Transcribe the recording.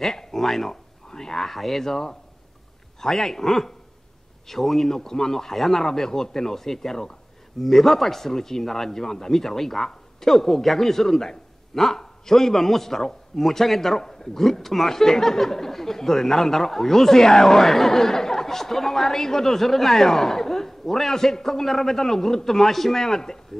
え、お前の。いや、早いぞ。早い。うん。将棋の駒の早並べ法ってのを教えてやろうか。目ばたきするうちに並んじまうんだ。見てろ、いいか。手をこう逆にするんだよ。な、将棋盤持つだろ、持ち上げるだろ、ぐるっと回してどうで並んだろ。よせやおい、人の悪いことするなよ。俺がせっかく並べたのをぐるっと回しちまいやがって。